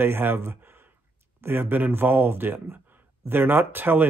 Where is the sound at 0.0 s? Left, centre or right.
Right.